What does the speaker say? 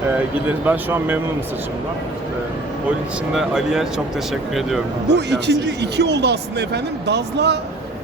Geliriz. Ben şu an memnunum saçımdan. Onun için de Ali'ye çok teşekkür ediyorum. Bu ikinci iki oldu aslında efendim. Dazla.